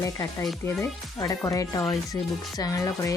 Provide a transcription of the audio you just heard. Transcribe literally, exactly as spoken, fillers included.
കേട്ടോ എത്തിയത്. അവിടെ കുറേ ടോയ്സ്, ബുക്സ്, അങ്ങനെയുള്ള കുറേ.